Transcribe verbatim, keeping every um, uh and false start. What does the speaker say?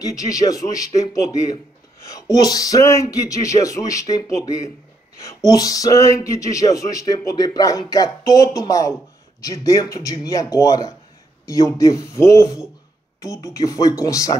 De Jesus tem poder. O sangue de Jesus tem poder. O sangue de Jesus tem poder para arrancar todo o mal de dentro de mim agora. E eu devolvo tudo que foi consagrado.